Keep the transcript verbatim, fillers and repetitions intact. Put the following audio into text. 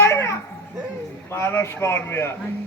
মিয়া। মানুষ কর মিয়া।